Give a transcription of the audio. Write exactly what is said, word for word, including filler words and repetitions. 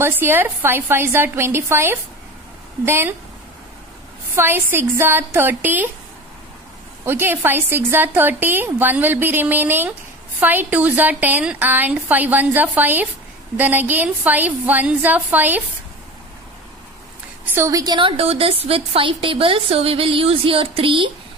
Here five fives are twenty-five, then five six are thirty. Okay, five six are thirty, one will be remaining. five twos are ten and five ones are five. Then again five ones are five. So we cannot do this with five tables, so we will use here three.